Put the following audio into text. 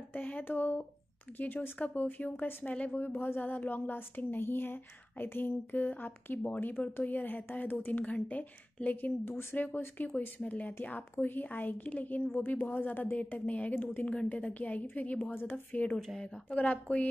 करते हैं तो ये जो इसका परफ्यूम का स्मेल है वो भी बहुत ज़्यादा लॉन्ग लास्टिंग नहीं है। I think आपकी बॉडी पर तो ये रहता है 2-3 घंटे, लेकिन दूसरे को इसकी कोई स्मेल नहीं आती, आपको ही आएगी, लेकिन वो भी बहुत ज़्यादा देर तक नहीं आएगी, 2-3 घंटे तक ही आएगी, फिर ये बहुत ज़्यादा फेड हो जाएगा। तो अगर आपको ये